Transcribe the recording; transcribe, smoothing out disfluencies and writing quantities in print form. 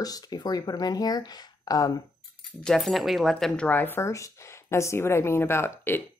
Before you put them in here, definitely let them dry first. Now see what I mean about it?